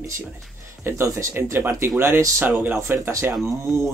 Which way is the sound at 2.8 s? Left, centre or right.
Right.